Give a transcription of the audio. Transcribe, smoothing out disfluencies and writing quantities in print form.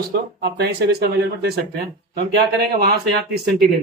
दोस्तों आप कहीं से भी इसका मेजरमेंट ले सकते हैं। तो हम क्या करेंगे, वहां से यहाँ 30 सेंटी ले।